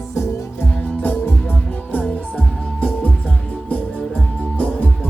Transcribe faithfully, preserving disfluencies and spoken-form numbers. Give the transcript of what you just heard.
แกจะไม่ยอมให้ใครสั่งหัวใจพี่ไม่แรงขอให้น้อง